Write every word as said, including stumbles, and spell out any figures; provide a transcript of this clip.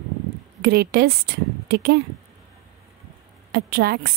Greatest, ठीक है, attracts.